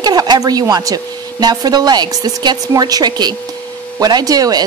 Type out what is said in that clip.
Make it however you want to. Now for the legs, this gets more tricky. What I do